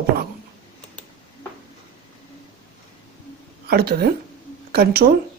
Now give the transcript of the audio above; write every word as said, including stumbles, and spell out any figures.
Open ஆகும். அடுத்தது control.